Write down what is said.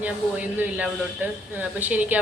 ഞാൻ പോയൊന്നുമില്ല അവിടോട്ട്. പക്ഷെ എനിക്ക്